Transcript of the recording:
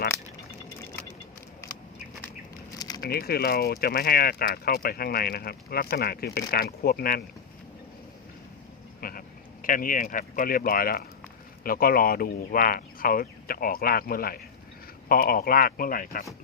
รัด อันนี้คือเราจะไม่ให้อากาศเข้าไปข้างในนะครับ ลักษณะคือเป็นการควบแน่น นะครับ แค่นี้เองครับ ก็เรียบร้อยแล้ว แล้วก็รอดูว่าเขาจะออกรากเมื่อไหร่ พอออกรากเมื่อไหร่ครับ